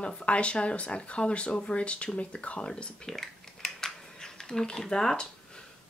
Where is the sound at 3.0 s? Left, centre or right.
Centre.